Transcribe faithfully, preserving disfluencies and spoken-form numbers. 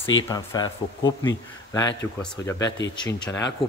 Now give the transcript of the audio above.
Szépen fel fog kopni, látjuk azt, hogy a betét sincsen elkopva.